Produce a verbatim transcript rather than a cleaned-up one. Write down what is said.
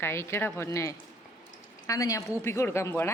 കഴിക്കടാ പൊന്നെ. അന്ന് ഞാൻ പൂപ്പിക്ക് കൊടുക്കാൻ പോണേ.